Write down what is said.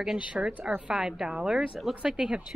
Shirts are $5. It looks like they have two.